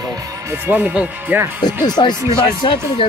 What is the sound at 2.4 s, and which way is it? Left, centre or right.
Speech, left.